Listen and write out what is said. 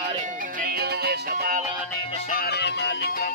پیو سمالانی مسارے مالکا۔